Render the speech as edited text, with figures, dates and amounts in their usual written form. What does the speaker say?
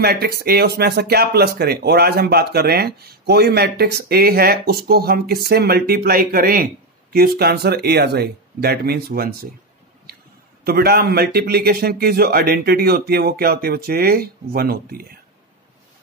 Matrix A उसमें ऐसा क्या प्लस करें, और आज हम बात कर रहे हैं कोई मैट्रिक्स ए है उसको हम किससे मल्टीप्लाई करें कि उसका आंसर ए आ जाए, that means 1 से। तो बेटा मल्टीप्लीकेशन की जो आइडेंटिटी होती है वो क्या होती है बच्चे, 1 होती है।